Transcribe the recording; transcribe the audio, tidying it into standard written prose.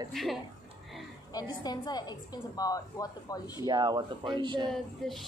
And this stanza explains about water pollution. Yeah, water pollution. And the